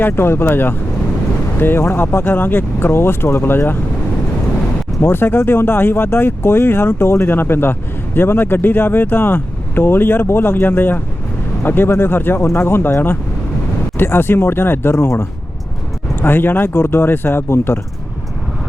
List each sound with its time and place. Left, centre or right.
0.0 s speech: left
4.9 s speech: left
16.2 s speech: left